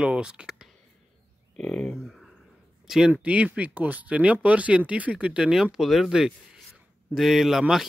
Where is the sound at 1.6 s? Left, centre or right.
Centre.